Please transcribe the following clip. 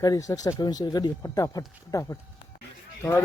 કરી સબસ્ક્રાઈબ કરી દો ફટાફટ ફટાફટ. તો.